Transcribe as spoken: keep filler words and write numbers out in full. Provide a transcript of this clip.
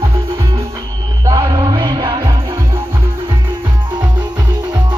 દારૂ વિના.